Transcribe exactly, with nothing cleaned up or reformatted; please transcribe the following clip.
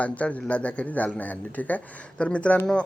पांचाळ, जिल्हाधिकारी जालना यांनी. ठीक आहे. तर मित्रांनो.